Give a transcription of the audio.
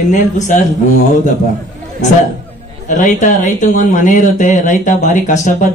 ಬೆನ್ನೆಲುಬು ಸರ್. ಹೌದಪ್ಪ. ಸರ್, ರೈತಂಗ್ ಒಂದ್ ಮನೆ ಇರುತ್ತೆ, ರೈತ ಭಾರಿ ಕಷ್ಟಪಟ್ಟು.